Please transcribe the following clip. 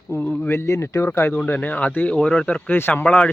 വലിയ നെറ്റ്വർക്ക് ആയതുകൊണ്ട് തന്നെ അത് ഓരോരുത്തർക്ക് ശമ്പള.